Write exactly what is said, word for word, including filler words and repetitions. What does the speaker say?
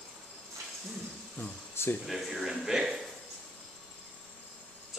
Oh, see. But if you're in Vic, it's